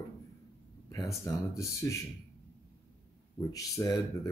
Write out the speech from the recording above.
Passed down a decision which said that there